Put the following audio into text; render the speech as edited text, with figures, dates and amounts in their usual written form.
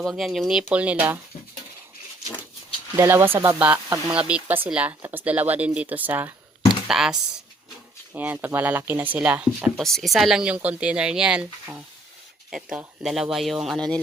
Tawag niyan, yung nipple nila. Dalawa sa baba, pag mga big pa sila. Tapos dalawa din dito sa taas. Ayan, pag malalaki na sila. Tapos isa lang yung container niyan. Oh, ito, dalawa yung ano nila.